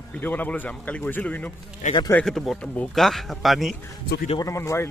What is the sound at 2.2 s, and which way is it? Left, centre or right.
A man's voice, centre.